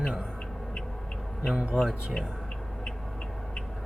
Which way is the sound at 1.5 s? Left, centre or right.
Centre.